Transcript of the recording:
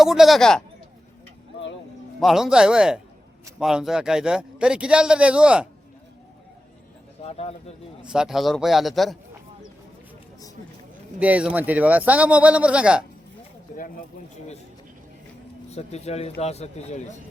कुठलं काका? माळूंचा आहे होय. माळूंचा काका इथं. तरी किती आलं तर द्यायचो? 60,000 रुपये आलं तर द्यायचं म्हणते ते बघा. सांगा, मोबाईल नंबर सांगा. 9325471047.